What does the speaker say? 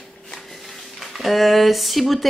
6 bouteilles.